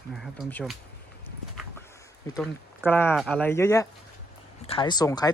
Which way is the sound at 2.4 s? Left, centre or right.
Centre.